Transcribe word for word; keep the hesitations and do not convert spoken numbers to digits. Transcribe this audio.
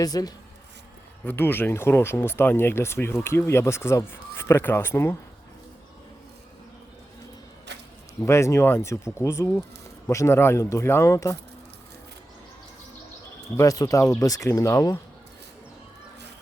Дизель. В дуже він хорошому стані, як для своїх років, я би сказав, в прекрасному. Без нюансів по кузову. Машина реально доглянута. Без тоталу, без криміналу.